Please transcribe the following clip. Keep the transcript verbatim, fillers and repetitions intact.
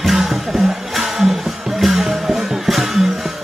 (no speech)